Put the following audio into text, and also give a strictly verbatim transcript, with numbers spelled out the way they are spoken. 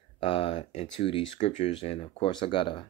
uh, into these scriptures. And of course, I got a